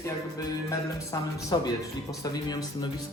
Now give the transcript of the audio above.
Jakby meblem samym w sobie, czyli postawimy ją w stanowisku.